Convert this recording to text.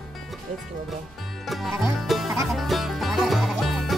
5 килограмм.